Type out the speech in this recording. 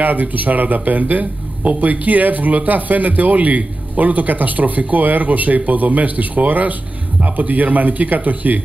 Του 45, όπου εκεί εύγλωτα φαίνεται όλο το καταστροφικό έργο σε υποδομές της χώρας από τη γερμανική κατοχή.